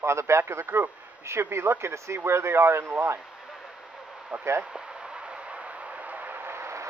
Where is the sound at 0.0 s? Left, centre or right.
Right.